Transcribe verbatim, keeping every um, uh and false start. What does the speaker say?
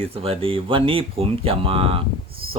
สวัสดี วันนี้ผมจะมาส